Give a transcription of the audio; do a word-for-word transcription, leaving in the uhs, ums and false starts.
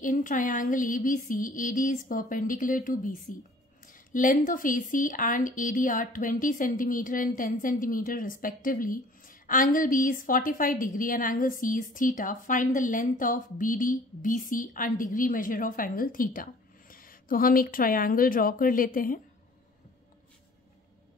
In triangle A B C, A D is perpendicular to B C. Length of A C and A D are twenty centimeter and ten centimeter respectively. Angle B is forty-five degree and angle C is theta. Find the length of B D, B C and degree measure of angle theta. तो हम एक triangle draw कर लेते हैं।